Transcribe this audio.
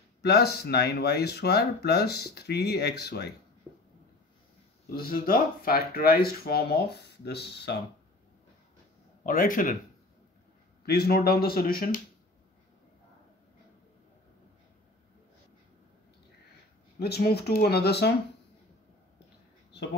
plus 9y square plus 3xy. So this is the factorized form of this sum. Alright children, please note down the solution. Let's move to another sum. Suppose